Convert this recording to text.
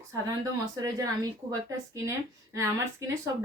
সাধারণত ময়শ্চারাইজার আমি খুব একটা স্কিনে, মানে আমার স্কিনে সব।